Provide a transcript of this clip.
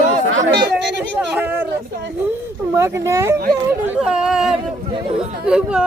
మాకు న్యాయం చేయండి సార్.